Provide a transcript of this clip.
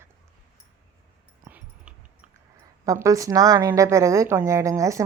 பப்புள்ஸ்னால் நின்ற பிறகு கொஞ்சம் எடுங்க.